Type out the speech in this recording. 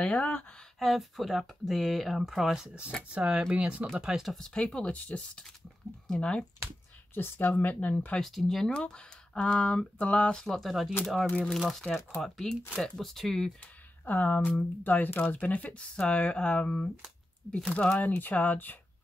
They have put up their prices. So, I mean, it's not the post office people, it's just, you know, just government and post in general. The last lot that I did, I really lost out quite big. That was to those guys' benefits. So, because I only charge